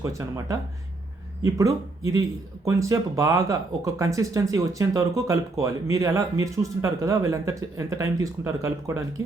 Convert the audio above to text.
అనమాట. ఇప్పుడు ఇది కొంచెంసేపు బాగా ఒక కన్సిస్టెన్సీ వచ్చేంత వరకు కలుపుకోవాలి. మీరు చూస్తుంటారు కదా, వీళ్ళు ఎంత టైం తీసుకుంటారు కలుపుకోవడానికి.